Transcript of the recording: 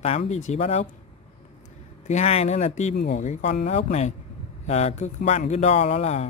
8 vị trí bắt ốc. Thứ hai nữa là tim của cái con ốc này, các bạn cứ đo nó là.